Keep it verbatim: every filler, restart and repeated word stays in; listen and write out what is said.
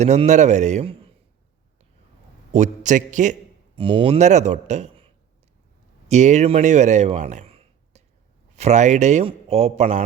പതിനൊന്നര വരെയും ഉച്ചയ്ക്ക് മൂന്നര തൊട്ട് ഏഴ് മണി വരെയുമാണ്. ഫ്രൈഡേയും ഓപ്പണാണ്.